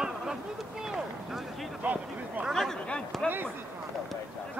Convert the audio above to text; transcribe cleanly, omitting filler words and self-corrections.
Move the ball.